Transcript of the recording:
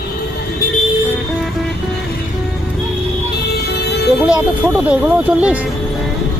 এগুলো এত ছোটো তো, এগুলো 40।